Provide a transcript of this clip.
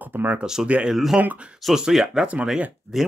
Copa America. So they're a long... So yeah, that's money. Yeah, they